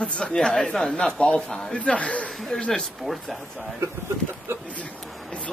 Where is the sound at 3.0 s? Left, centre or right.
Centre.